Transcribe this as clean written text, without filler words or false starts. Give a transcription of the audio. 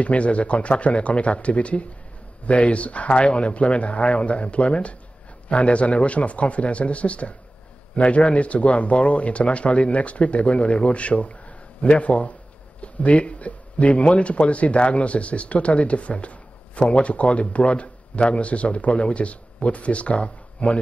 Which means there's a contraction in economic activity, there is high unemployment and high underemployment, and there's an erosion of confidence in the system. Nigeria needs to go and borrow internationally. Next week, they're going on a road show. Therefore, the monetary policy diagnosis is totally different from what you call the broad diagnosis of the problem, which is both fiscal, monetary.